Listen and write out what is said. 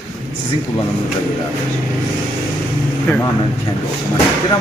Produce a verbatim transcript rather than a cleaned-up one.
Sizin kullanımınıza göre aracı. Tamamen kendi otomatiktir ama.